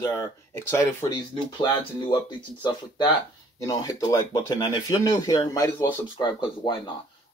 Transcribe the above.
Are excited for these new plans and new updates and stuff like that, you know, hit the like button. And if you're new here, might as well subscribe, because why not?